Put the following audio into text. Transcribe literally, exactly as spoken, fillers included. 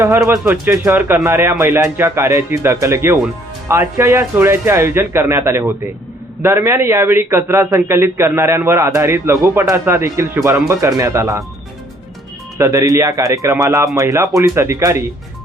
शहर व स्वच्छ शहर करणाऱ्या महिलांच्या कार्याची दखल घेऊन आजच्या या सोहळ्याचे आयोजन करण्यात आले होते. दरम्यान यावेळी कचरा संकलित करणाऱ्यांवर आधारित लघुपटाचा देखील शुभारंभ करण्यात आला. सदरील या कार्यक्रमाला महिला पोलीस अधिकारी.